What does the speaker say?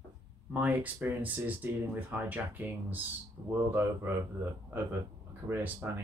My experiences dealing with hijackings the world over a career spanning